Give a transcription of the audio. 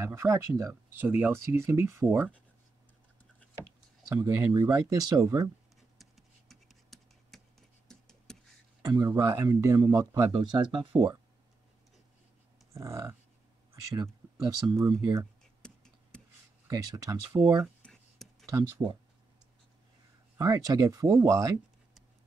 Have a fraction though, so the LCD is going to be 4. So I'm going to go ahead and rewrite this over. I'm going to write, and then I'm going to multiply both sides by 4. I should have left some room here. Okay, so times 4 times 4. All right, so I get 4y.